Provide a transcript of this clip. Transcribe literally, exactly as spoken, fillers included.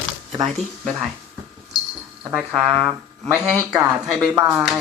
บ๊ายบายดิบ๊ายบาย บ๊ายบายครับ ไม่ให้กาดให้บ๊ายบาย